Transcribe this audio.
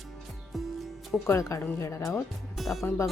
उकळ काढून घेणार आहोत. आपण बघ.